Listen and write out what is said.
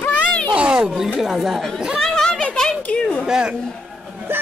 Oh, you can have that. Can I have it? Thank you. Yeah.